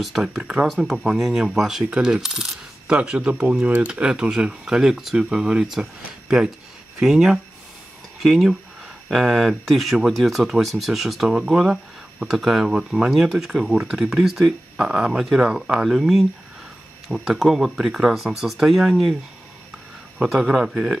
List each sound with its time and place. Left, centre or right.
0.0 s speech: centre
2.0 s coin: centre
2.9 s speech: centre
3.6 s coin: right
3.9 s speech: centre
20.2 s speech: centre